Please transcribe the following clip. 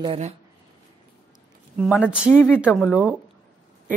మన జీవితంలో.